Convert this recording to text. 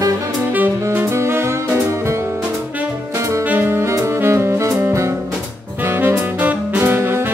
(no speech)